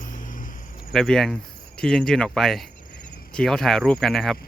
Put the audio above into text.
ระเบียงที่ยื่นๆออกไป ที่เขาถ่ายรูปกันนะครับ